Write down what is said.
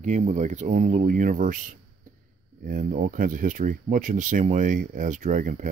Game with like its own little universe and all kinds of history, much in the same way as Dragon Pass.